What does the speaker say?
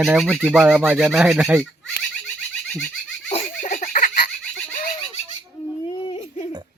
नाही म्हणती बाळा माझ्या, नाही नाही.